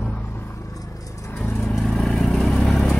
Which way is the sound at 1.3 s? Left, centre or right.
Left.